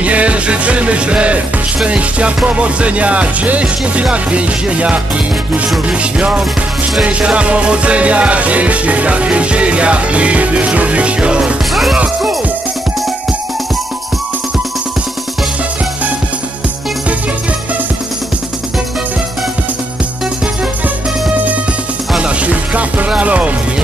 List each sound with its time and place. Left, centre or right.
0.0 s music: centre
11.7 s music: centre
22.1 s music: centre